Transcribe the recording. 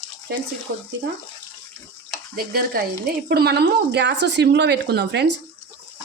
Friends, ఇది కొద్దిగా దగ్గరకు అయింది. ఇప్పుడు మనము గ్యాస్ సిమ్లో పెట్టుకుందాం ఫ్రెండ్స్.